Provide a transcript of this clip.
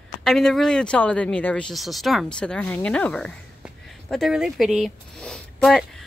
I mean, they're really taller than me. There was just a storm, so they're hanging over. But they're really pretty. But